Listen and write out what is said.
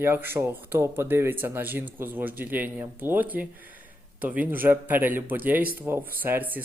Якщо хто подивиться на жінку з вожделінням плоті, то він вже перелюбодійствував в серці.